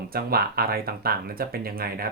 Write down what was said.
จังหวะอะไรต่างๆ นั้นจะเป็นยังไงนะครับ